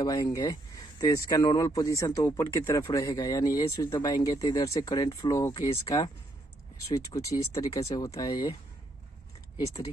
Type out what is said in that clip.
दबाएंगे तो इसका नॉर्मल पोजीशन तो ऊपर की तरफ रहेगा, यानी ये स्विच दबाएंगे तो इधर से करंट फ्लो होके इसका स्विच कुछ इस तरीके से होता है, ये इस तरीके।